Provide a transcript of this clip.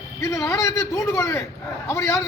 இந்த நாடகத்தை தூண்டுகோள்வே அவர் யார்?